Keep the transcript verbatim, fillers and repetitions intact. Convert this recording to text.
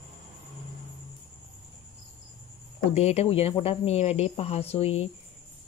උදේට උයන කොටත් මේ වැඩේ පහසුයි.